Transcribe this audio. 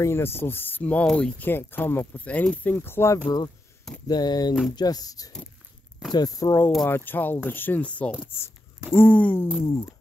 Brain is so small you can't come up with anything clever than just to throw childish insults. Ooh.